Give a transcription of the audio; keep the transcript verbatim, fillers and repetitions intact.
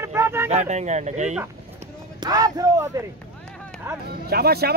Batting and गई। आ throw आ तेरी। शाबाश शाबाश।